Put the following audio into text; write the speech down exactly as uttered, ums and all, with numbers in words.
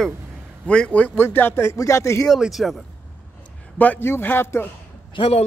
We, we, we've got to, we got to heal each other. But you have to, hello.